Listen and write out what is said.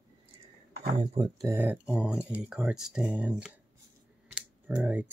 And put that on a card stand right